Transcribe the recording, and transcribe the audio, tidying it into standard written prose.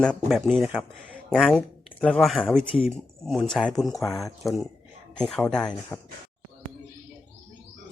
นะแบบนี้นะครับง้างแล้วก็หาวิธีหมุนซ้ายหมุนขวาจนให้เข้าได้นะครับ